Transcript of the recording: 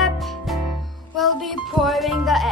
We'll be pouring the